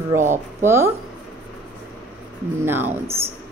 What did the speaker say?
Proper nouns.